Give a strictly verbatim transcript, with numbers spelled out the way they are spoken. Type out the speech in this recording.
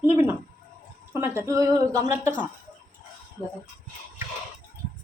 নিবি না আমারটা, তুই ওই ওই গামলারটা খা।